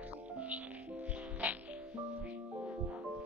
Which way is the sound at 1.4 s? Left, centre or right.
Right.